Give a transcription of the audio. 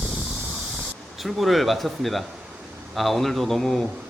출고를 마쳤습니다. 아, 오늘도 너무